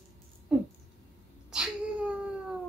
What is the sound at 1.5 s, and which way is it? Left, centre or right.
Cat, centre.